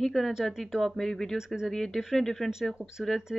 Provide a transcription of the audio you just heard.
करना चाहती तो आप मेरी वीडियोस के ज़रिए डिफरेंट डिफरेंट से खूबसूरत से।